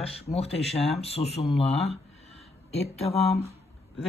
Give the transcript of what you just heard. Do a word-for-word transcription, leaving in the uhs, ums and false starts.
Muhteşem sosumla et tavam.